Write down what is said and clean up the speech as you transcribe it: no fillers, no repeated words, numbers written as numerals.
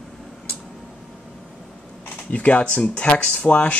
You've got some text flash.